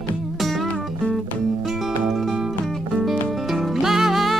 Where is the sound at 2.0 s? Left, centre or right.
Centre.